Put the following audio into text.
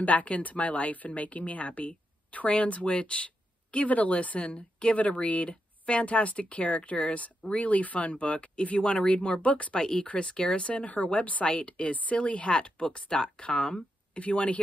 Back into my life and making me happy. Transwitch, give it a listen, give it a read. Fantastic characters, really fun book. If you want to read more books by E. Chris Garrison, her website is sillyhatbooks.com. If you want to hear